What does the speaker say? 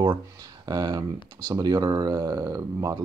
Some of the other models.